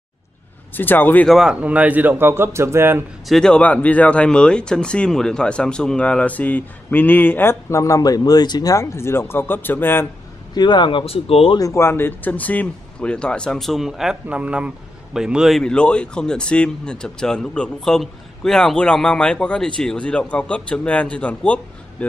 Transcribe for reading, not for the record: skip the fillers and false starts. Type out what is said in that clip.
Xin chào quý vị các bạn, hôm nay di động cao cấp.vn giới thiệu bạn video thay mới chân sim của điện thoại Samsung Galaxy Mini S5570 chính hãng thì di động cao cấp.vn. Khi khách hàng gặp sự cố liên quan đến chân sim của điện thoại Samsung S5570 bị lỗi, không nhận sim, nhận chập chờn lúc được lúc không, quý hàng vui lòng mang máy qua các địa chỉ của di động cao cấp.vn trên toàn quốc.